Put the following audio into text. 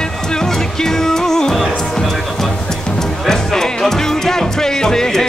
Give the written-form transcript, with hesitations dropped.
Susie Q. Veselo, And do that crazy.